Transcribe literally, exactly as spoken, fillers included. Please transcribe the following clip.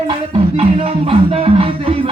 நினைத்து தீனம் வந்தனை.